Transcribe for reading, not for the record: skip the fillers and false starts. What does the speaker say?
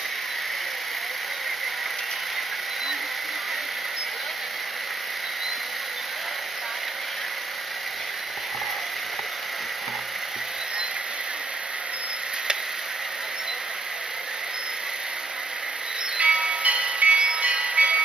(no speech)